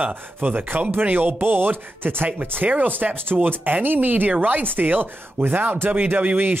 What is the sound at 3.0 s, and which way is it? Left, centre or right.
Speech, right.